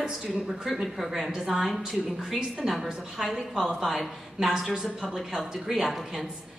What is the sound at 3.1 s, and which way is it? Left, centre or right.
A woman's voice, centre.